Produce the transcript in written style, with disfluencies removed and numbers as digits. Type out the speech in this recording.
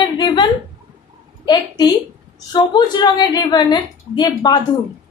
Ribbon একটি সবুজ রঙের রিবনের দিয়ে বাঁধুন।